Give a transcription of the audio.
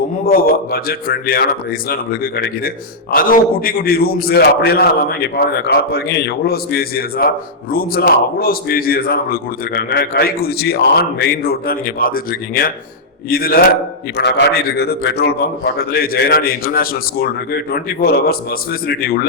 ரொம்ப பட்ஜெட் ஃப்ரெண்ட்லியான பிரைஸ்ல நம்மளுக்கு கிடைக்குது. அதுவும் குட்டி குட்டி ரூம்ஸ் அப்படியெல்லாம் இல்லாம இங்க பாருங்க, கார் பார்க்கிங் எவ்வளவு ஸ்பேசியஸா, ரூம்ஸ் எல்லாம் அவ்வளவு ஸ்பேசியஸா நம்மளுக்கு கொடுத்துருக்காங்க. கைக்குறிச்சி on main road தான் நீங்க பாத்துட்டு இருக்கீங்க. இதுல இப்ப நான் காட்டிட்டு இருக்கிறது பெட்ரோல் பங்க். பக்கத்துலேயே ஜெயராணி இன்டர்நேஷனல் ஸ்கூல் இருக்கு. 24 hours bus facility உள்ள.